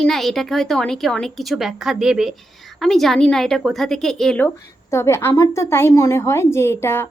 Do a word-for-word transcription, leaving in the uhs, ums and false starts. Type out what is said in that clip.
না, এটাকে হয়তো অনেকে অনেক কিছু ব্যাখ্যা দেবে, আমি জানি না এটা কোথা থেকে এলো, তবে আমার তো তাই মনে হয় যে এটা।